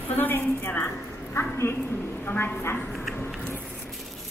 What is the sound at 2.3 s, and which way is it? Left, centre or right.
Speech, left.